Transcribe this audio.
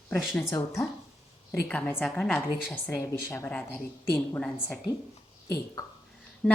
प्रश्न चौथा, रिकाम्या जागा नागरिकशास्त्र या विषयावर आधारित 3 गुणांसाठी. 1.